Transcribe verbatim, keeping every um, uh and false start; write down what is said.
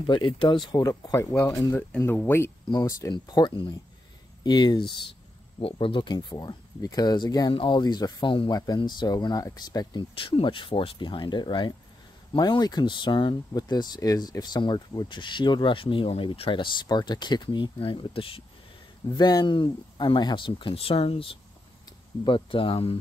But it does hold up quite well, and the, and the weight, most importantly, is what we're looking for. Because, again, all these are foam weapons, so we're not expecting too much force behind it, right? My only concern with this is if someone were to shield rush me or maybe try to Sparta kick me, right, with the sh then I might have some concerns. But, um,